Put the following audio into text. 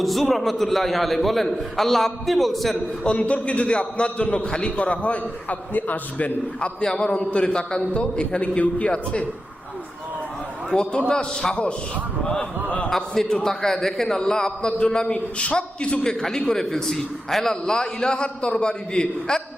মজজুব রহমতুল্লাহ আলাইহি বলেন, আল্লাহ আপনি বলছেন অন্তরকে যদি আপনার জন্য খালি করা হয় আপনি আসবেন। আপনি আমার অন্তরে তাকান তো, এখানে কেউ কি আছে? কতটা সাহস! আপনি একটু তাকায় দেখেন, আল্লাহ আপনার জন্য আমি সব কিছুকে খালি করে ফেলছি। আল্লাহ ইলাহার তরবারি দিয়ে।